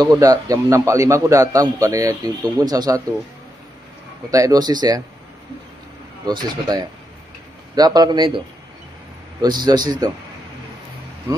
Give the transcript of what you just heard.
Aku udah jam 6.45 aku datang, bukannya tungguin satu-satu. Aku tanya dosis ya. Dosis aku tanya. Udah apa kena itu? Dosis-dosis itu.